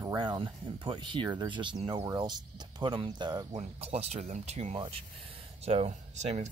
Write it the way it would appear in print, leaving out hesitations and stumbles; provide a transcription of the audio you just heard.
Around and put here. There's just nowhere else to put them that wouldn't cluster them too much. So same is